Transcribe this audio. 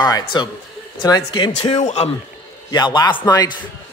All right, so tonight's game two. Yeah, last night.